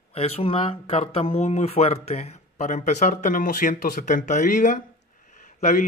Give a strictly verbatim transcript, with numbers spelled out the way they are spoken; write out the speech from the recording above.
Es una carta muy muy fuerte. Para empezar tenemos ciento setenta de vida. La habilidad